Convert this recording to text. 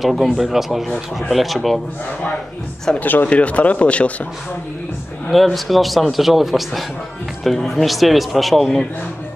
По-другому бы игра сложилась, уже полегче было бы. Самый тяжелый период второй получился? Ну, я бы сказал, что самый тяжелый просто. Как-то в меньшинстве весь прошел, ну,